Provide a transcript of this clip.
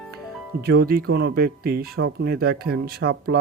যদি কোনো ব্যক্তি স্বপ্নে দেখেন শাপলা।